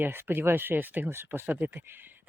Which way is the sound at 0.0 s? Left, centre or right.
Right.